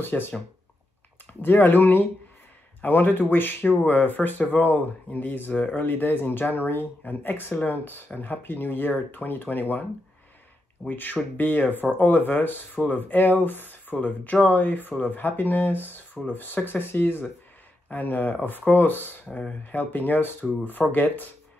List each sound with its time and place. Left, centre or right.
0.0 s speech: left
1.4 s speech: left
10.9 s speech: left